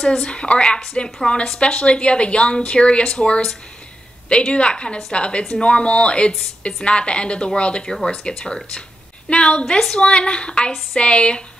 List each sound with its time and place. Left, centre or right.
0.0 s a woman's voice: centre
4.5 s a woman's voice: left
7.8 s a woman's voice: centre; by 11.4 s left